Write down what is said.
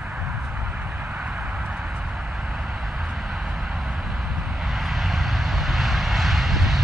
(no speech)